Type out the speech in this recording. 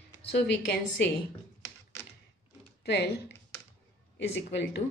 So we can say 12 is equal to.